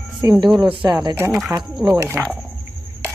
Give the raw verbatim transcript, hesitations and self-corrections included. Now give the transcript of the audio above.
ซิมดูรสชาติแล้วจังเอาผักโรยค่ะ